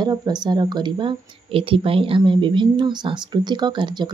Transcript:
ପ୍ରସାର କରିବା। ଏଥିପାଇଁ ଆମେ ବିଭିନ୍ନ ସାଂସ୍କୃତିକ କାର୍ଯ୍ୟକ୍ରମ।